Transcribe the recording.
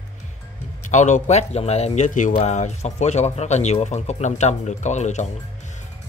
Audio Quest dòng này em giới thiệu và phân phối cho bác rất là nhiều ở phân khúc 500, được các bác lựa chọn.